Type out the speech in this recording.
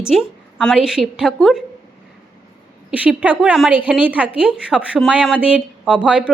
যে আমার এই শিব ঠাকুর আমার এখানেই থাকে সবসময়, আমাদের অভয়।